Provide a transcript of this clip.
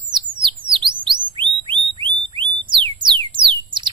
(no speech)